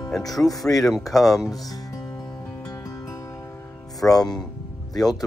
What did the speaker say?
And true freedom comes from the ultimate.